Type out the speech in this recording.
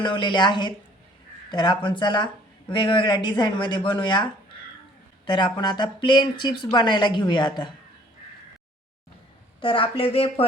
बनवलेले आहेत. तर आपण चला वेगवेगळ्या डिझाईनमध्ये बनवूया. तर आपण आता प्लेन चिप्स बनायला घेऊया आता. तर आपले वेफर.